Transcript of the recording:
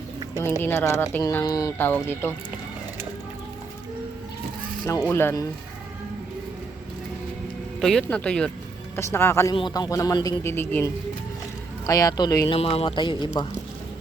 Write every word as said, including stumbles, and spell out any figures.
Yung hindi nararating ng tawag dito, ng ulan. Tuyot na tuyot. Tapos nakakalimutan ko naman ding diligin. Kaya tuloy namamatay yung iba.